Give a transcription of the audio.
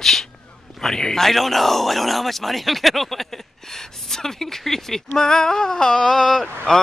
Money are you I don't know. I don't know how much money I'm going to win. Something creepy. My heart.